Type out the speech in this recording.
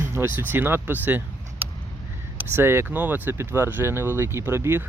Ось ці надписи. Все як нове, це підтверджує невеликий пробіг.